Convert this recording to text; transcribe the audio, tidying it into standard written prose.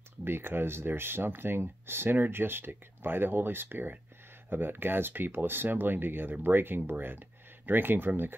Because there's something synergistic by the Holy Spirit about God's people assembling together, breaking bread, drinking from the